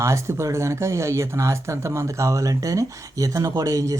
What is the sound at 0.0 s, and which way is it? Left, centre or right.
Speech, right.